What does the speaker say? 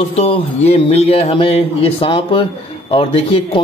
दोस्तों ये मिल गया हमें ये सांप, और देखिए।